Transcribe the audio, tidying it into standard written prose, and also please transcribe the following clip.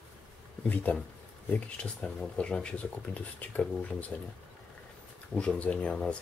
Witam. Jakiś czas temu odważyłem się zakupić dosyć ciekawe urządzenie. Urządzenie o nazwie.